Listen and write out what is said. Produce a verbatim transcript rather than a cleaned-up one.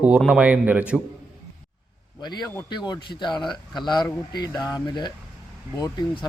പൂർണ്ണമായും നിലച്ചു. വലിയ കൊട്ടിഘോഷിച്ചാണ് കല്ലാർകുട്ടി ഡാമിൽ ബോട്ടിംഗ്.